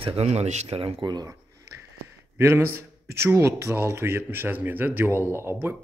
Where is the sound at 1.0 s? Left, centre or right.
Right.